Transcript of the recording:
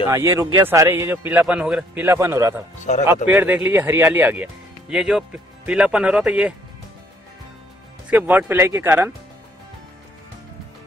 हाँ, ये रुक गया सारे। ये जो पीलापन हो गया, पीलापन हो रहा था, आप पेड़ देख लीजिए हरियाली आ गया। ये जो पीलापन हो रहा था ये इसके बर्ड फ्लाई के कारण।